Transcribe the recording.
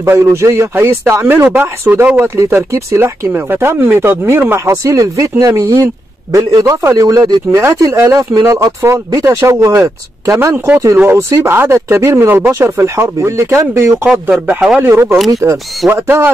البيولوجية هيستعملوا بحثه دوت لتركيب سلاح كيماوي. فتم تدمير محاصيل الفيتناميين، بالإضافة لولادة مئات الآلاف من الأطفال بتشوهات. كمان قتل وأصيب عدد كبير من البشر في الحرب واللي كان بيقدر بحوالي 400 ألف. وقتها.